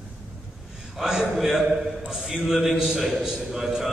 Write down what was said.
I have met a few living saints in my time.